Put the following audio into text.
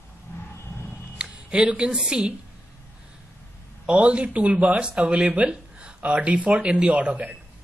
Here you can see all the toolbars available default in the AutoCAD.